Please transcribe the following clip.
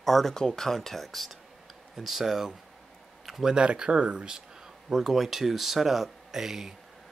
Article context. And so when that occurs, we're going to set up a